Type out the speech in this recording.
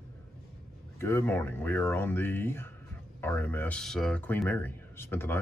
Good morning. We are on the RMS Queen Mary. Spent the night.